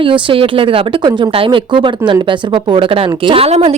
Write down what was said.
Use చేయట్లేదు కాబట్టి కొంచెం టైం ఎక్కువ పడుతుందండి పెసరపప్పు ఉడకడానికి. చాలా మంది.